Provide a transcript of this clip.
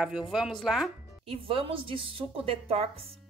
Vamos lá? E vamos de suco detox.